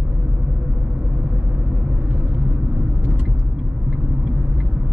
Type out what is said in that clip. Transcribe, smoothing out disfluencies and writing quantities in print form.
(no speech)